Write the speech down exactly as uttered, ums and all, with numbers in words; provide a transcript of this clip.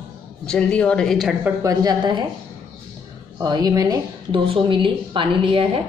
जल्दी और ये झटपट बन जाता है। और ये मैंने दो सौ मिली पानी लिया है।